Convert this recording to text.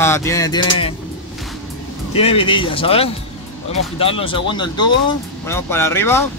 Tiene vidilla, ¿sabes? Podemos quitarlo un segundo el tubo, ponemos para arriba.